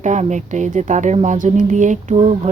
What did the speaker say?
আমি একটা এই যে তারের মাজনি দিয়ে একটু।